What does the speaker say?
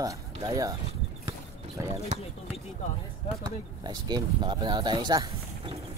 Daya. So ayan. Nice game. Nakapanalo tayo ng isa.